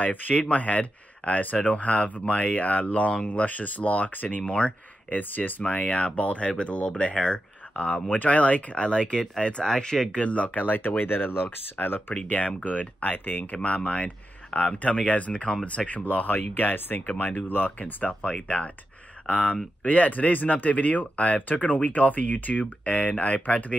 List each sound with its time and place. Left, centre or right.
0.0 s speech: left
4.5 s speech: left
5.1 s speech: left
5.6 s speech: left
7.7 s speech: left
8.8 s speech: left
10.2 s speech: left
11.7 s speech: left
12.3 s speech: left
13.4 s speech: left